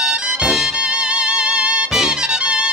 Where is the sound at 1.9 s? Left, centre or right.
Centre.